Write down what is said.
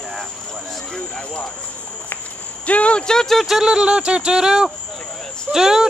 Scoot, I walk. Do do do do do do do do do.